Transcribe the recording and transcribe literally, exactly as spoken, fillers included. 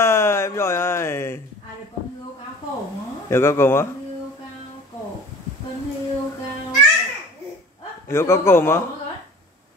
Em giỏi ơi. À được con hươu cao cổ hả? Hươu cao cổ hả? Con hươu cao cổ, con hươu cao cổ. Hươu cao cổ mà.